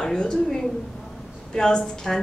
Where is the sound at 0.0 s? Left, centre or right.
Centre.